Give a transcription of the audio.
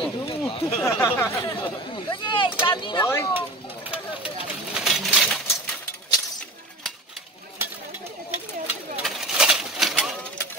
Do něj, žádný nohu.